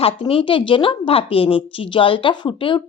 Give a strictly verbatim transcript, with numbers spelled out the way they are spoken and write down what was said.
সাত মিনিটের জন্য ভাপিয়ে নিচ্ছি। জলটা ফুটে।